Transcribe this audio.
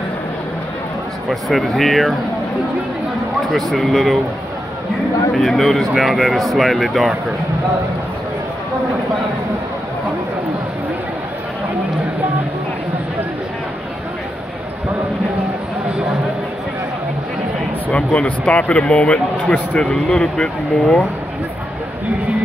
So if I set it here, twist it a little, and you notice now that it's slightly darker. So I'm going to stop it a moment and twist it a little bit more.